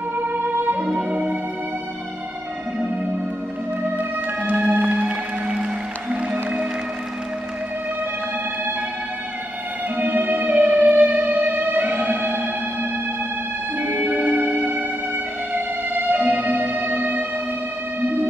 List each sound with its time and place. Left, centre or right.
0.3 s music: right
0.9 s music: right
4.5 s music: right
9.9 s music: right
13.7 s music: right
14.1 s music: right